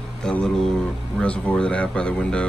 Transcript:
That little reservoir that I have by the window.